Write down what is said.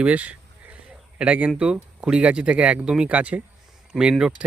পরিবেশ। এটা কিন্তু খুড়িগাছি থেকে একদমই কাছে, মেন রোড থেকে।